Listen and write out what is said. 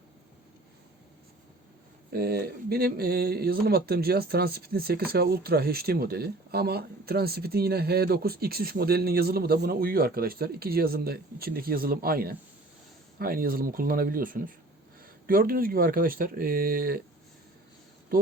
Benim yazılım attığım cihaz Transpeed'in 8K Ultra HD modeli. Ama Transpeed'in yine H9 X3 modelinin yazılımı da buna uyuyor arkadaşlar. İki cihazın da içindeki yazılım aynı. Aynı yazılımı kullanabiliyorsunuz. Gördüğünüz gibi arkadaşlar.